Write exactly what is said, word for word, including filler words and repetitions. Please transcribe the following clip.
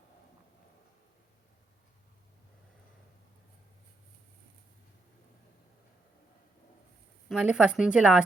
మళ్ళీ ఫస్ట్ నుంచి లాస్ట్.